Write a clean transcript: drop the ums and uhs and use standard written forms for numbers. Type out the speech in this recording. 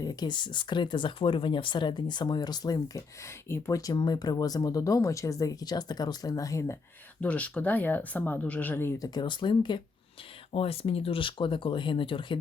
Якесь скрите захворювання всередині самої рослинки. І потім ми привозимо додому, і через деякий час така рослина гине. Дуже шкода, я сама дуже жалію такі рослинки. Ось мені дуже шкода, коли гинуть орхідеї.